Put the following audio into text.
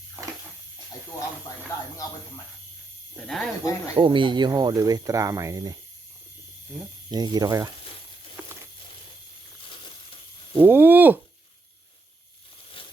ไอตัวเอามาใส่ไม่ได้มึงเอาไปทำไม ใส่ได้ของผม โอ้ มียี่ห้อเลยเว้ยตราใหม่นี่ นี่กี่ร้อยวะ โอ้